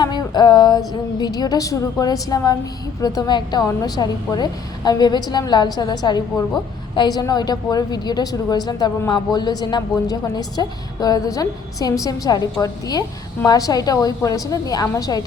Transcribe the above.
আমি ভিডিওটা শুরু করেছিলাম আমি প্রথমে একটা অন্য শাড়ি পরে। আমি ভেবেছিলাম লাল সাদা শাড়ি পরবো, তাই জন্য ওইটা পরে ভিডিওটা শুরু করেছিলাম। তারপর মা বললো যে না, বোন যখন এসছে তোরা দুজন সেম সেম শাড়ি পর। দিয়ে মার শাড়িটা ওই পরেছিল, দিয়ে আমার শাড়িটা।